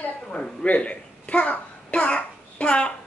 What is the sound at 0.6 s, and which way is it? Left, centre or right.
Babbling, left.